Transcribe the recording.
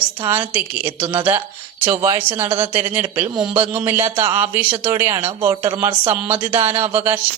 സ്ഥാനത്തേക്ക് എത്തുന്നത്. ചൊവ്വാഴ്ച നടന്ന തെരഞ്ഞെടുപ്പിൽ മുമ്പെങ്ങുമില്ലാത്ത ആവേശത്തോടെയാണ് വോട്ടർമാർ സമ്മതിദാനാവകാശം.